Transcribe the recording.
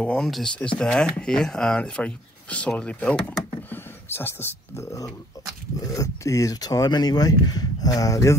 Wand is there here, and it's very solidly built. So that's the years of time anyway. The other